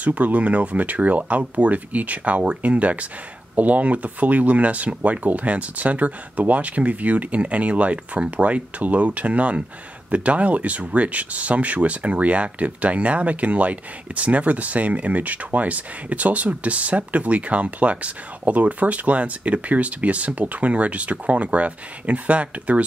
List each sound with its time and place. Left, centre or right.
0.0 s speech: right